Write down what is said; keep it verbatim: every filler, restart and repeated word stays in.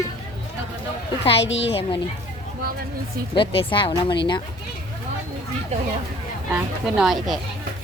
คือขายดีแท้มื้อนี้ เบิดแต่เช้าเนาะมื้อนี้เนาะ อ่ะคือน้อยแท้